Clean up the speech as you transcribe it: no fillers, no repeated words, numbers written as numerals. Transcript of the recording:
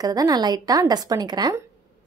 நான் லைட்டாக டஸ்ட் பண்ணிக்கிறேன்.